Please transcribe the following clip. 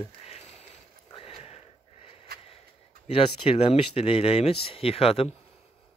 Biraz kirlenmişti leyleğimiz. Yıkadım.